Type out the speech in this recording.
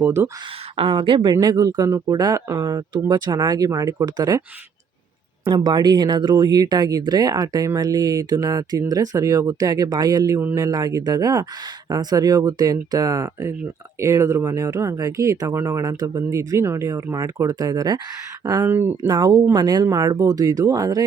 ಹಾಗೆ ಬೆಣ್ಣೆ ಗುಲ್ಕನ್ನು ಕೂಡ ತುಂಬ ಚೆನ್ನಾಗಿ ಮಾಡಿಕೊಡ್ತಾರೆ. ಬಾಡಿ ಏನಾದರೂ ಹೀಟಾಗಿದ್ದರೆ ಆ ಟೈಮಲ್ಲಿ ಇದನ್ನು ತಿಂದರೆ ಸರಿ ಹೋಗುತ್ತೆ. ಹಾಗೆ ಬಾಯಲ್ಲಿ ಹುಣ್ಣೆಲ್ಲ ಆಗಿದ್ದಾಗ ಸರಿ ಹೋಗುತ್ತೆ ಅಂತ ಹೇಳಿದ್ರು ಮನೆಯವರು. ಹಾಗಾಗಿ ತಗೊಂಡೋಗೋಣ ಅಂತ ಬಂದಿದ್ವಿ. ನೋಡಿ, ಅವ್ರು ಮಾಡಿಕೊಡ್ತಾ ಇದ್ದಾರೆ. ನಾವು ಮನೆಯಲ್ಲಿ ಮಾಡ್ಬೋದು ಇದು, ಆದರೆ.